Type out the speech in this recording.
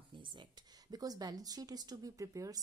Companies Act, because balance sheet is to be prepared.